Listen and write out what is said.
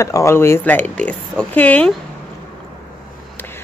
Always like this, okay?